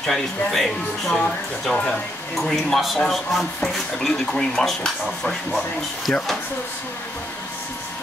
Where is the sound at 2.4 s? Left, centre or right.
Centre.